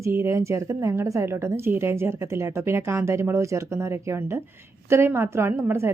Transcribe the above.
ജീരകം ചേർക്കും. ഞങ്ങളുടെ സൈഡിലോട്ടൊന്നും ജീരകം ചേർക്കത്തില്ല കേട്ടോ. പിന്നെ കാന്താരി മുളക് ചേർക്കുന്നവരൊക്കെ ഉണ്ട്. ഇത്രയും മാത്രമാണ് നമ്മുടെ സൈഡിൽ.